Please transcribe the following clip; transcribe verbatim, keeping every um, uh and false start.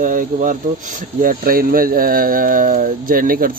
एक बार तो यह ट्रेन में जर्नी करते।